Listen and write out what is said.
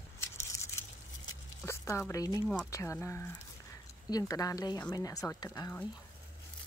Strawberry នេះងាប់ច្រើនណាស់យើងទៅដើរលេងអត់មានអ្នកស្រោចទឹកឲ្យ។